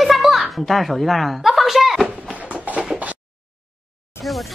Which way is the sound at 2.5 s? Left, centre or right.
Right.